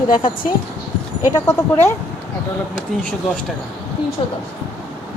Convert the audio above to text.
দেখাচ্ছি। এটা কত করে? এটা হলো আপনার 310 টাকা। 310।